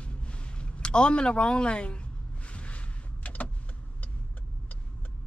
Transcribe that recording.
Oh, I'm in the wrong lane.